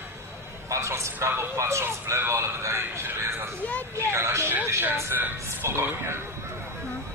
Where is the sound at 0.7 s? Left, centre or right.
Right.